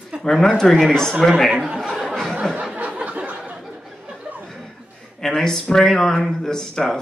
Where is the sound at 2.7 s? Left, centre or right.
Right.